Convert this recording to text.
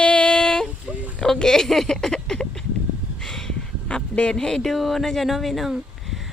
โอเค อัปเดตให้ดูนะจ๊ะเนาะพี่น้อง